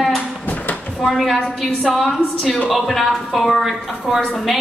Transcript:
Perform you guys a few songs to open up for, of course, the May.